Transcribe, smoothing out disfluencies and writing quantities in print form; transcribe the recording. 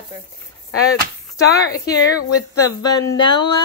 Let's start here with the vanilla.